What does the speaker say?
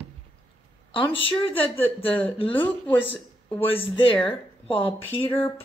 I'm sure that the Luke was there while Peter,